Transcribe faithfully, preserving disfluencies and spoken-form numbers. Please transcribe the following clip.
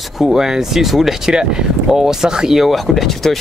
Si isugu dhex jira oo wasakh iyo wax ku dhex jirto.